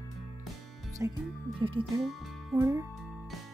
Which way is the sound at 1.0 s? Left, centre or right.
Centre.